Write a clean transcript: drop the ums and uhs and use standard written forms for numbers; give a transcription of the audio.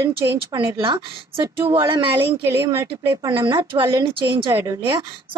Change பண்ணிடலாம். So 2வால் மேலேயும் கீழேயும் மல்டிப்ளை பண்ணோம்னா 12ன்னு சேஞ்ச் ஆகிடும் இல்லையா? ஸோ.